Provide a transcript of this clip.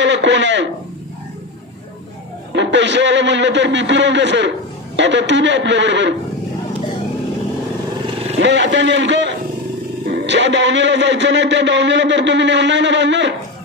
कोण आहे? मग पैसेवाला म्हणलं तर बीपी रोंगे सर, आता ती बी आपल्या बरोबर. मग आता नेमकं ज्या दावणीला जायचं नाही त्या दावणीला तर तुम्ही नेऊन नाही ना बांधणार.